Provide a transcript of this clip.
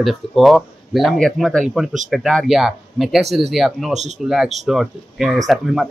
Εκπαιδευτικό. Μιλάμε για τμήματα λοιπόν 25 με 4 διαγνώσεις τουλάχιστον στα τμήματα.